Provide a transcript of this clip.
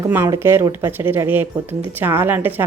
మామిడికాయ రోటి పచ్చడి రెడీ అయిపోతుంది. చాలా అంటే చాలా.